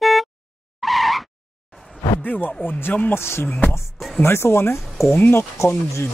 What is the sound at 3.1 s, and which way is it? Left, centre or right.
Speech, left.